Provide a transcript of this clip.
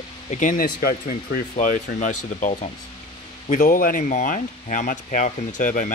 Again, there's scope to improve flow through most of the bolt-ons. With all that in mind, how much power can the turbo